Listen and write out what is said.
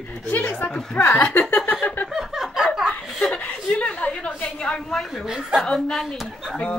She looks like a brat. You look like you're not getting your own way, Lewis. That on nanny.